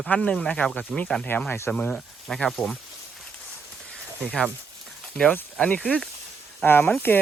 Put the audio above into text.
1,000นะครับก็จะมีการแถมให้เสมอนะครับผม นี่ครับ เดี๋ยวอันนี้คือ มันแก่